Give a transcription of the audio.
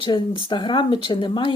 Чи інстаграми, чи немає.